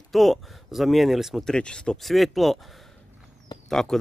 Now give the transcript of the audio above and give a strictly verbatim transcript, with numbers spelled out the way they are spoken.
To, zamijenili smo treće stop svjetlo, tako.